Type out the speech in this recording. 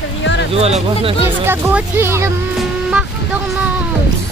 Vi ska gå till McDonalds.